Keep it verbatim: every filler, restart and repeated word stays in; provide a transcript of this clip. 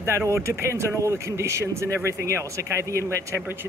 That all depends on all the conditions and everything else, okay? The inlet temperature.